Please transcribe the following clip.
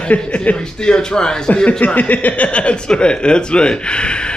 He's still trying, still trying. That's right, that's right.